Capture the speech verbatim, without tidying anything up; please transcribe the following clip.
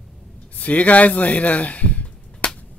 See you guys later.